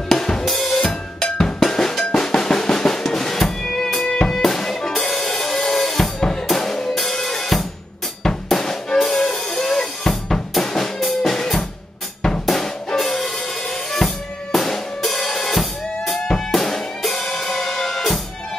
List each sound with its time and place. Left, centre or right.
0.1 s drum kit: centre
0.5 s drum kit: centre
0.8 s drum: centre
4.3 s drum kit: centre
8.2 s music: centre
12.2 s drum kit: centre
16.1 s music: centre